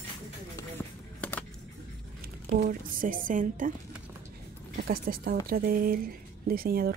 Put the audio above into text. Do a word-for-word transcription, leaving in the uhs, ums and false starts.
Por sesenta. Acá está esta otra del diseñador.